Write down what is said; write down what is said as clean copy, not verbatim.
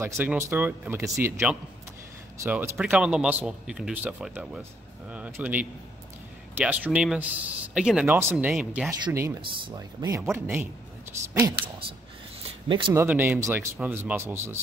Like signals through it, and we can see it jump. So it's a pretty common little muscle you can do stuff like that with. It's really neat. Gastrocnemius. Again, an awesome name, gastrocnemius. Like, man, what a name. Just, man, that's awesome. Make some other names like some of his muscles.